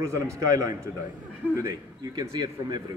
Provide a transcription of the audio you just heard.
Jerusalem skyline today. You can see it from everywhere.